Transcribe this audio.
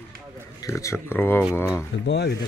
क्या चक्कर होगा?